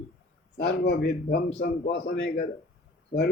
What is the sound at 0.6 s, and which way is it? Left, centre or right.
Speech, left.